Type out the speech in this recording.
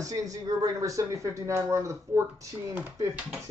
CNC Group break number 7059. We're on to the 14-15.